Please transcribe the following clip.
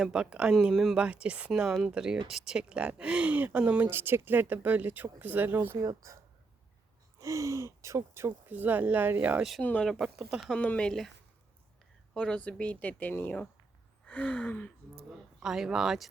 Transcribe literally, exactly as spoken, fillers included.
Bak annemin bahçesini andırıyor çiçekler. Anamın çiçekleri de böyle çok güzel oluyordu. Çok çok güzeller ya. Şunlara bak, bu da hanımeli. Horozu bey de deniyor. Ayva ağacı.